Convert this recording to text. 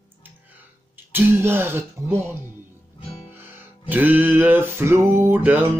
Du är ett moln, du är floden.